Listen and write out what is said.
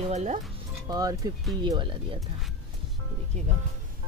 ये वाला और 50 ये वाला दिया था, देखिएगा।